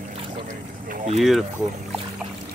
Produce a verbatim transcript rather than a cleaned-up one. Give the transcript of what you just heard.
Beautiful.